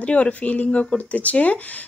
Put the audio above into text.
ஒரு ஃபீலிங்கை கொடுத்துச்சு.